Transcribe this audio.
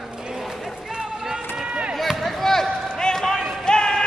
Let's go, Break away!